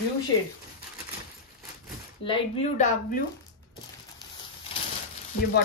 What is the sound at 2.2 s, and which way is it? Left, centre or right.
Speech, centre.